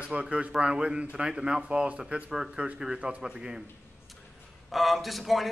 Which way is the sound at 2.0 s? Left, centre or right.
Centre.